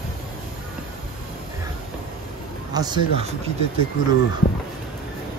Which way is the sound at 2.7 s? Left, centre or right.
Centre.